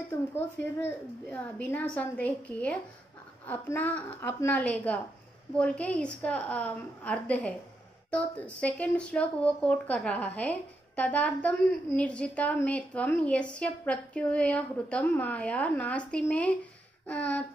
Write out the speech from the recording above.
तुमको फिर बिना संदेह किए अपना अपना लेगा बोल के इसका अर्थ है। तो सेकंड श्लोक वो कोट कर रहा है, तदार्धम निर्जिता मे त्वं यस्य प्रत्युहृतं माया नास्ति मे।